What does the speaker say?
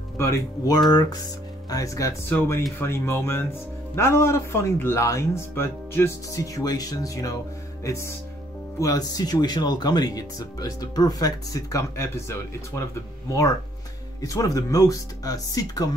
But it works. It's got so many funny moments. Not a lot of funny lines, but just situations, you know. It's, well, it's situational comedy. It's the perfect sitcom episode. It's one of the most sitcom.